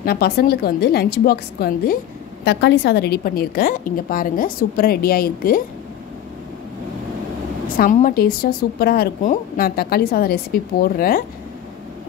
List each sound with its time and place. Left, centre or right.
0.0 s a woman's voice: left
7.6 s a woman's voice: left